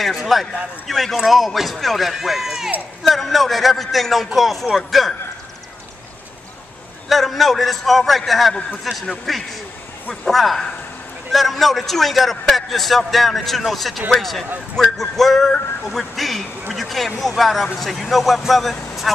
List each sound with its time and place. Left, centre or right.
0.0 s a man's voice: centre
7.1 s a man's voice: centre